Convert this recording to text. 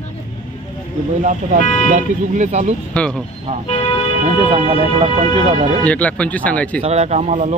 ते बैल आता दाती चुकले चालूच. हो हो हा, यांचे सांगायला 1,25,000 आहे. 1,25,000 सांगायची. सगळ्या कामाला.